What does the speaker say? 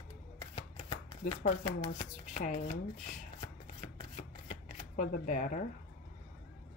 This person wants to change for the better.